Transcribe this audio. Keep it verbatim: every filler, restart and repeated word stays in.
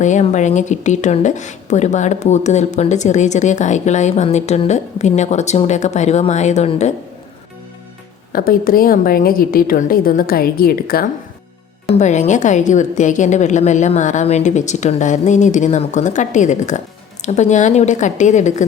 അമ്പഴങ്ങ കിട്ടിയിട്ടുണ്ട്. ഇപ്പോൾ ഒരുപാട് പൂത്ത് നിൽപ്പുണ്ട്. ചെറിയ ചെറിയ കായ്കളായി വന്നിട്ടുണ്ട്. പിന്നെ കുറച്ചും കൂടിയൊക്കെ പരുവമായതുണ്ട്. അപ്പോൾ ഇത്രയും അമ്പഴങ്ങ കിട്ടിയിട്ടുണ്ട്. ഇതൊന്ന് കഴുകിയെടുക്കാം. അമ്പഴങ്ങ കഴുകി വൃത്തിയാക്കി അതിന്റെ വെള്ളമെല്ലാം മാറാൻ വേണ്ടി വെച്ചിട്ടുണ്ടായിരുന്നു. ഇനി ഇതിനെ നമുക്കൊന്ന് കട്ട് ചെയ്തെടുക്കാം. അപ്പോൾ ഞാനിവിടെ കട്ട് ചെയ്തെടുക്കുന്ന.